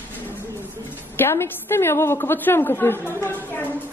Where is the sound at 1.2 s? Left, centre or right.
Left.